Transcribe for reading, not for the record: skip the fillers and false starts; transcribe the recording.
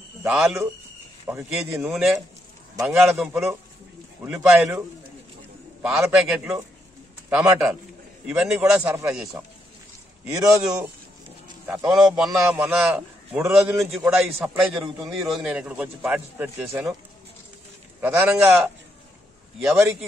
దాలు, 1 KG నూనె, బంగాళదుంపలు, ఉల్లిపాయలు, పాల ప్యాకెట్లు, టమాటాలు ఇవన్నీ కూడా సరఫరా చేశాం. ఈరోజు గతంలో మొన్న 3 రోజుల నుంచి కూడా ఈ సప్లై జరుగుతుంది. ఈరోజు నేను ఇక్కడికి వచ్చి పార్టిసిపేట్ చేశాను. ప్రధానంగా ఎవరికి